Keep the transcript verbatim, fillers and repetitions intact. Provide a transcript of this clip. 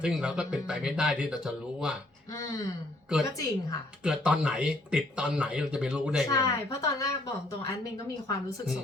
ซึ่งเราก็เป็นไปไม่ได้ที่เราจะรู้ว่า อืม เกิด ก็จริงค่ะ เกิดตอนไหนติดตอนไหนเราจะไปรู้ได้ไง ใช่ เพราะตอนแรกบอกตรงแอดมินก็มีความรู้สึกส